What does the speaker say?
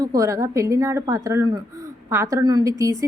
కోరగా పెళ్ళినాడు పాత్రనుండి తీసి.